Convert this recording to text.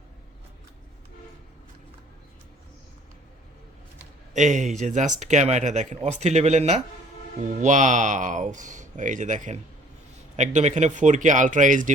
এই যে জাস্ট ক্যামেরাটা দেখেন, অস্থির লেভেলের না? ওয়াও, এই যে দেখেন একদম এখানে 4K ultra HD।